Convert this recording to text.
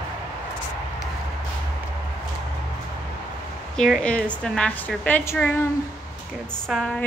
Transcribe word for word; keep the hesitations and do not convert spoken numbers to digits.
Here is the master bedroom, good size.